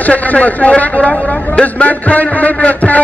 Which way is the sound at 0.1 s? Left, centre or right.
Left.